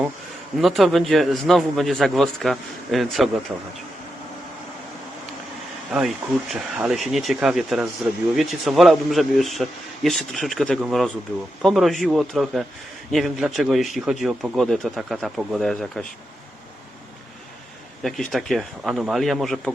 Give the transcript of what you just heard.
No to znowu będzie zagwozdka, co gotować. Oj kurczę, ale się nieciekawie teraz zrobiło. Wiecie co, wolałbym, żeby jeszcze troszeczkę tego mrozu było. Pomroziło trochę. Nie wiem dlaczego, jeśli chodzi o pogodę, to taka ta pogoda jest jakaś... Jakieś takie anomalia może.